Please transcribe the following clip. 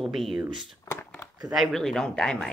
Will be used. Because I really don't dye my